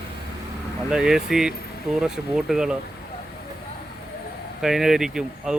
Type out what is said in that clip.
നല്ല AC tourist ബോട്ടുകൾ കൈനകരിക്കും.